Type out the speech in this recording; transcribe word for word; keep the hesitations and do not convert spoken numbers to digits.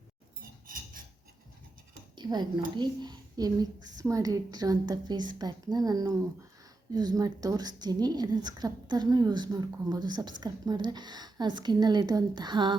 ಇವಾಗ ನೋಡಿ, ಈ ಮಿಕ್ಸ್ ಮಾಡಿ ಇಟ್ಟಿರೋಂಥ ಫೇಸ್ ಪ್ಯಾಕ್ನ ನಾನು ಯೂಸ್ ಮಾಡಿ ತೋರಿಸ್ತೀನಿ. ಇದನ್ನು ಸ್ಕ್ರಬ್ ಥರನೂ ಯೂಸ್ ಮಾಡ್ಕೊಬೋದು. ಸಬ್ ಸ್ಕ್ರಬ್ ಮಾಡಿದ್ರೆ ಸ್ಕಿನ್ನಲ್ಲಿರುವಂತಹ.